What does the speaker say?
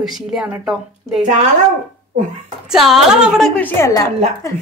കൃഷിയിലാണ് കേട്ടോ. ചാള നമ്മുടെ കൃഷിയല്ല. അല്ല.